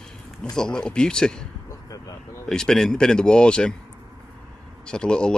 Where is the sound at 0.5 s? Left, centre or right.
Centre.